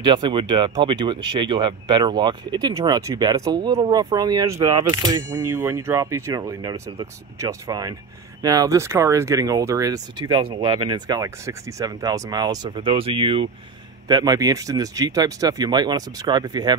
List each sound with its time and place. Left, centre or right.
0.0 s speech: right